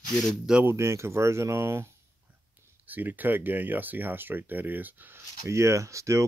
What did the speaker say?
Get a double DIN conversion on. See the cut game. Y'all see how straight that is. But yeah, still